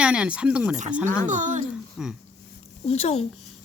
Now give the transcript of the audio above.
아니, 3등분 해봐. 3등분. 응. 엄청.